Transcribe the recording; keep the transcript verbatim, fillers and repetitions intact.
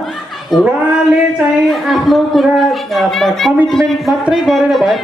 उहाँले चाहिँ आफ्नो कुरा कमिटमेन्ट मात्रै गरेर भए।